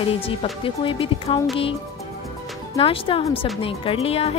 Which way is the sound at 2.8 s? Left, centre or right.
Left.